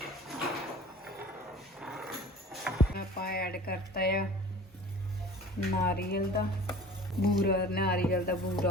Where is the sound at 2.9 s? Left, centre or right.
Left.